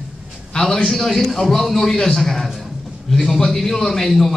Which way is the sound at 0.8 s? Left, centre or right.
Centre.